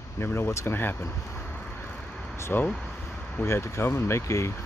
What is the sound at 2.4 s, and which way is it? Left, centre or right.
Speech, left.